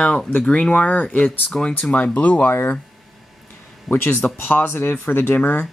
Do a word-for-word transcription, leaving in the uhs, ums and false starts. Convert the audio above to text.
Now the green wire, it's going to my blue wire, which is the positive for the dimmer.